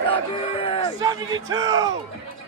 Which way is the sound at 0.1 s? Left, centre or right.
Centre.